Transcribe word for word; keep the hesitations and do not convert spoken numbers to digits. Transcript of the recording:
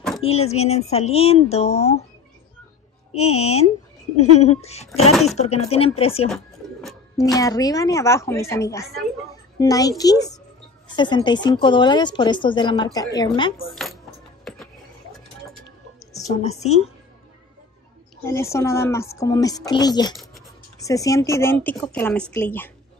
Y les vienen saliendo en gratis porque no tienen precio. Ni arriba ni abajo, mis amigas. Nike, sesenta y cinco dólares por estos de la marca Air Max. Son así. Vean eso nada más, como mezclilla. Se siente idéntico que la mezclilla.